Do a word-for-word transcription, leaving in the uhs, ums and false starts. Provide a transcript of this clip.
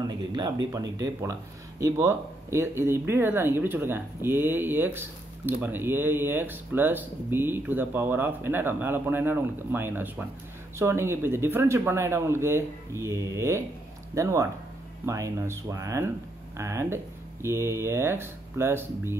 நினைக்கிறீங்களா அப்படியே பண்ணிக்கிட்டே போகலாம். இப்போது இது இப்படியே எழுதலாம். நீங்கள் எப்படி சொல்லுங்க, ஏஎக்ஸ் இங்கே பாருங்கள், a x plus b to the power of என்ன இடம் மேலே போனால் என்ன இடம் உங்களுக்கு minus one. So நீங்கள் இப்போ இது டிஃப்ரென்ஷியேட் பண்ண இடம் உங்களுக்கு a then what minus one and a x plus b.